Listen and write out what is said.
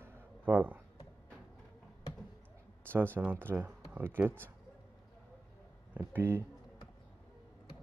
Voilà. Ça, c'est notre requête. Et puis,